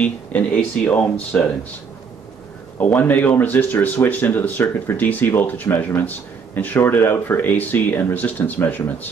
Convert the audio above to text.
And AC ohm settings. A 1 megohm resistor is switched into the circuit for DC voltage measurements and shorted out for AC and resistance measurements.